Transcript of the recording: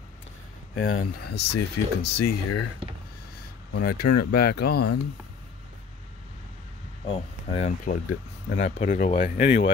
And let's see if you can see here. When I turn it back on, oh, I unplugged it and I put it away. Anyway.